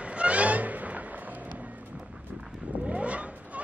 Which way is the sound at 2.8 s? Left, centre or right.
Right.